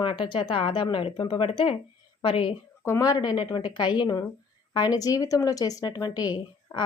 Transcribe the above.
మాట చేత ఆదాము నడిపింపబడితే, మరి కుమారుడైనటువంటి కయీను ఆయన జీవితంలో చేసినటువంటి ఆ